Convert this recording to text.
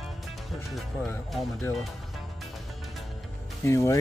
This is probably an armadillo. Anyway,